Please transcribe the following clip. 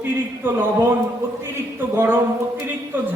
অতিরিক্ত লবণ, অতিরিক্ত গরম, অতিরিক্ত।